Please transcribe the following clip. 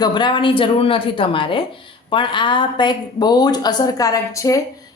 ગભરાવાની જરૂર નથી તમારે, પણ આ પેક બહુ જ અસરકારક છે.